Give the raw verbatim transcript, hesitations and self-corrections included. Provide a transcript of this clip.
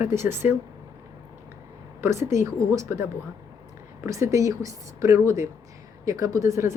Набратися сил, просити їх у Господа Бога, просити їх у природи, яка буде зараз.